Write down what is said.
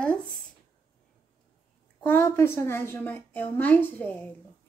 Qual personagem é o mais velho?